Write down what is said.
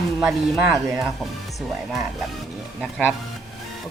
มาดีมากเลยนะครับผมสวยมากแบบนี้นะครับ